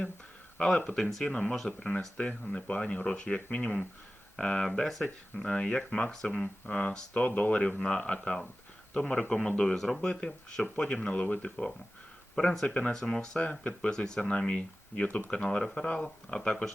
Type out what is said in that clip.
Але потенційно може принести непогані гроші, як мінімум 10, як максимум 100 доларів на аккаунт. Тому рекомендую зробити, щоб потім не ловити фому. В принципі, на цьому все. Підписуйся на мій YouTube канал Реферал, а також.